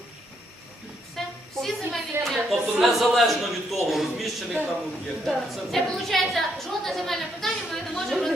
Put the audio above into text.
Все, всі земельні ділянки. Тобто незалежно від того, розміщених там об'єктів. Це виходить, жодне земельне питання ми не можемо.